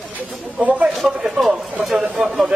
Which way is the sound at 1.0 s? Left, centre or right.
Centre.